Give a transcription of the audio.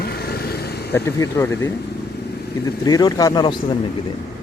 30 feet road ఇది. ఇది 3 road corner వస్తుందండి మీకు ఇది.